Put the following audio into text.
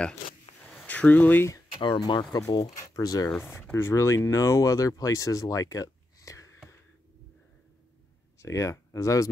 Truly a remarkable preserve. There's really no other places like it. So yeah, as I was